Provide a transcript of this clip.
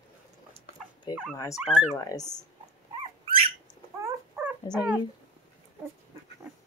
Big lice, body lice. Is that you?